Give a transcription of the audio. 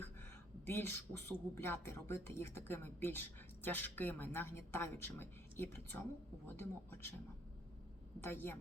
Більш усугубляти, робити їх такими більш тяжкими, нагнітаючими, і при цьому уводимо очима. Даємо.